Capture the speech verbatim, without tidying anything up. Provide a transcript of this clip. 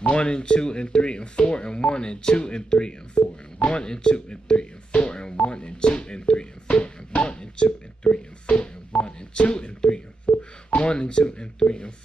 One and two and three and four and one and two and three and four and one and two and three and four and one and two and three and four and one and two and three and four and one and two and three and four, one and two and three and